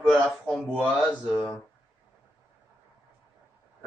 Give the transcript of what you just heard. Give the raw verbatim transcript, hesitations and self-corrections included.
Peu à la framboise. euh.